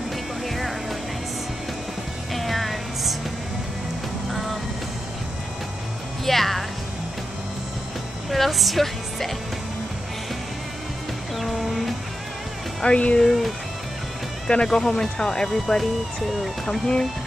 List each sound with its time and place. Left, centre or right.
0.5 s vehicle: centre
2.3 s music: centre
4.3 s vehicle: centre
6.2 s music: centre
8.3 s music: centre
11.3 s music: centre
12.8 s speech: left
13.2 s speech: centre
14.5 s speech: centre
16.8 s speech: centre